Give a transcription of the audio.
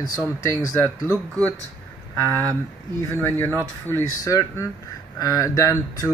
In some things that look good, even when you're not fully certain, than to